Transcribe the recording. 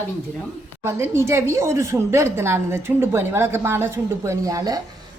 அவிஞ்சிரும். வந்து நிஜவி ஒரு சுண்டு எடுத்து நான் இந்த சுண்டு பனி வழக்கமான சுண்டு பனியால்.